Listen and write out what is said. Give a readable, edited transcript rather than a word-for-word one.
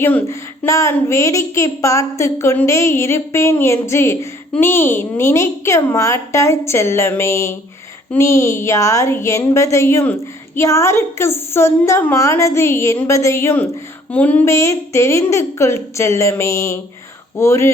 நான் வேடிக்கை பார்த்து கொண்டே இருப்பேன் என்று நீ நினைக்க மாட்டாய் செல்லமே. நீ யார் என்பதையும் யாருக்கு சொந்தமானது என்பதையும் முன்பே தெரிந்து கொள் செல்லமே. ஒரு